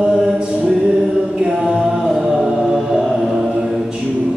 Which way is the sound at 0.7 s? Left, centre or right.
Right.